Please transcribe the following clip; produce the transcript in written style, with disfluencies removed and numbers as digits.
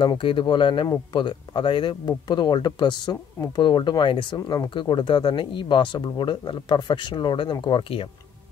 നമുക്ക് ഇതുപോലെ തന്നെ 30, അതായത് 30 വോൾട്ട് പ്ലസും 30 വോൾട്ട് മൈനസും നമുക്ക് കൊടുത്താൽ തന്നെ ഈ bass treble board നല്ല പെർഫെക്ഷനിലൂടെ നമുക്ക് വർക്ക് ചെയ്യാം.